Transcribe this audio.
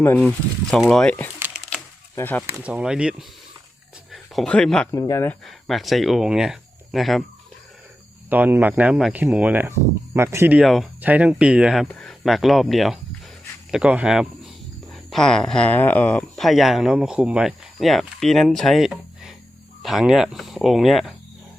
มัน200นะครับ200 ลิตร ผมเคยหมักเหมือนกันนะหมักใส่โอ่งเนี่ยนะครับ ตอนหมักน้ำหมักขี้หมูแหละหมักที่เดียวใช้ทั้งปีนะครับ หมักรอบเดียว แล้วก็หา ผ้าหาผ้ายางเนาะมาคลุมไว้ เนี่ย ปีนั้นใช้ ถังเนี่ยโอ่งเนี่ย